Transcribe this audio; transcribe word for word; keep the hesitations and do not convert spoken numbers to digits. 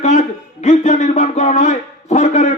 কাজ গির্জা নির্মাণ করা নয়, সরকারের।